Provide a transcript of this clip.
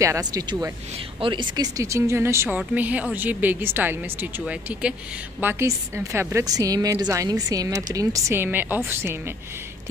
प्यारा स्टिच हुआ है और इसकी स्टिचिंग जो है ना शॉर्ट में है और ये बेगी स्टाइल में स्टिच हुआ है, ठीक है। बाकी फैब्रिक सेम है, डिज़ाइनिंग सेम है, प्रिंट सेम है, ऑफ सेम है।